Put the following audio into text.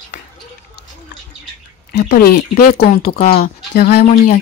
やっぱりベーコンとかじゃがいもに焼